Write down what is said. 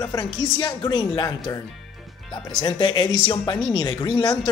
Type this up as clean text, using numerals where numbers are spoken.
La franquicia Green Lantern. La presente edición Panini de Green Lantern.